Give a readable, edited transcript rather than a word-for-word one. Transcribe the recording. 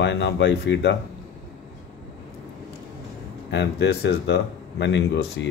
Spina bifida, and this is the meningocele.